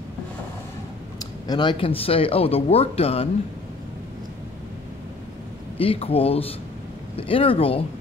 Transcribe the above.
And I can say, oh, the work done equals the integral.